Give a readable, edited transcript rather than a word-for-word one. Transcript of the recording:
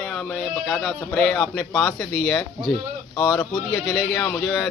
हमने बाकायदा स्प्रे अपने पास से दी है जी, और खुद ये चले गए। मुझे।